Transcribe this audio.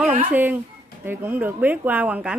Long Xuyên thì cũng được biết qua hoàn cảnh.